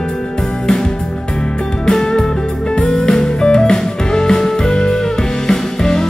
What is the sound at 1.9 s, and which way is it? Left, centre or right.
Music, left.